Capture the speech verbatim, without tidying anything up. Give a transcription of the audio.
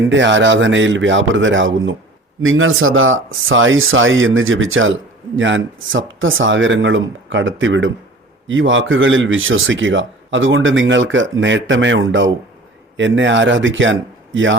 എന്റെ ആരാധനയിൽ വ്യാപൃതരാകുന്നു. നിങ്ങൾ സദാ സായി സായി എന്ന് ജപിച്ചാൽ ഞാൻ സപ്തസാഗരങ്ങളും കടത്തിവിടും. ഈ വാക്കുകളിൽ വിശ്വസിക്കുക. അതുകൊണ്ട് നിങ്ങൾക്ക് നേട്ടമേ ഉണ്ടാവൂ. എന്നെ ആരാധിക്കാൻ യാ.